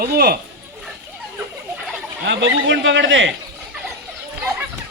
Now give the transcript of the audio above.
बघू, हा बघू कोण पकडते.